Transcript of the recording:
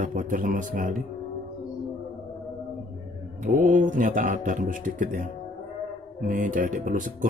Bocor sama sekali. Oh, ternyata ada tembus sedikit ya. Ini jadi perlu sekur.